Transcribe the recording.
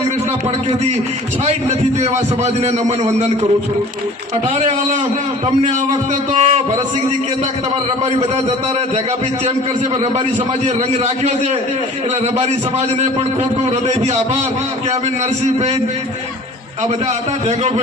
કોંગ્રેસના પડખેથી સાઈડ નથી તો એવા સમાજને નમન વંદન કરું છું. અઢારે આલમ તમને આ વખતે તો ભરતસિંહજી કહેતા કે તમારા રબારી બધા જતા રહે, જગાભી ચેમ કરશે, પણ રબારી સમાજે રંગ રાખ્યો છે એટલે રબારી સમાજને પણ ખૂબ ખૂબ હૃદયથી આભાર કે અમે નરસિંહભાઈ આ બધા હતા, જગોભાઈ.